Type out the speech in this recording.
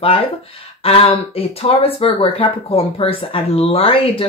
5. A Taurus, Virgo, or Capricorn person had lied.